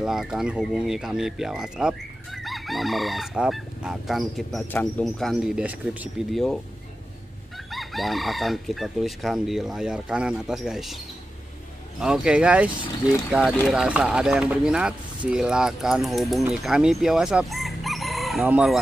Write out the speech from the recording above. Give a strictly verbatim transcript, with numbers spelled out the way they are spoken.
Silakan hubungi kami via WhatsApp. Nomor WhatsApp akan kita cantumkan di deskripsi video dan akan kita tuliskan di layar kanan atas guys. Oke guys, jika dirasa ada yang berminat, silakan hubungi kami via WhatsApp. Nomor